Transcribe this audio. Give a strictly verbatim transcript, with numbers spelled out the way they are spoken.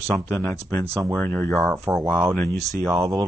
Something that's been somewhere in your yard for a while, and then you see all the little